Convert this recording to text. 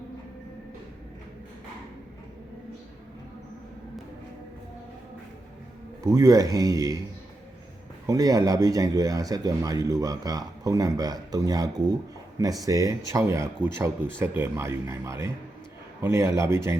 ဘူးရွက်ဟင်းရည်ဖုန်းလျာလာပေးကြိုင်ဆွဲအားဆက်သွယ်မှာယူလိုပါကဖုန်းနံပါတ်39 20 696သို့ဆက်သွယ်မှာယူနိုင်ပါတယ်။ဖုန်းလျာလာပေးကြိုင်။